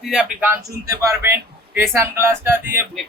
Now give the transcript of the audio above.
দিয়ে আপনি গান শুনতে পারবেন। এই সানগ্লাসটা দিয়ে।